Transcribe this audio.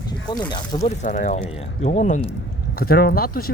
꽃눈이 안 써버리잖아요. 예, 예. 요거는 그대로 놔두실.